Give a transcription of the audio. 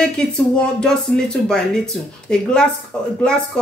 Take it one just little by little, a glass.